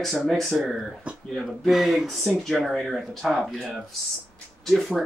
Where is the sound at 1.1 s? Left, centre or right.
Right.